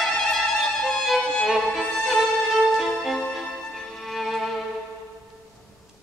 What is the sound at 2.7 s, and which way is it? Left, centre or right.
Music, centre.